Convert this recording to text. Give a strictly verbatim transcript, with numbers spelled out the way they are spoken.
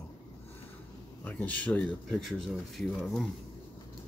I can show you the pictures of a few of them.